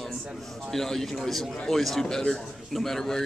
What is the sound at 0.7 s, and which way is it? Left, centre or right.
A man's voice, centre.